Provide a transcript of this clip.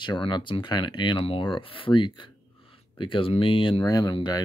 Sure we're not some kind of animal or a freak, because me and Random Guy